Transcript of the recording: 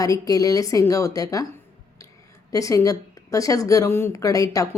बारीक केलेल्या शेंगा होत्या का, ते शेंगा तशाच गरम कढईत टाकून.